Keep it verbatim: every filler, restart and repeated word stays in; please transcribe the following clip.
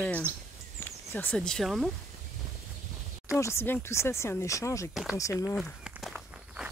Faire ça différemment. Pourtant, je sais bien que tout ça, c'est un échange et que potentiellement,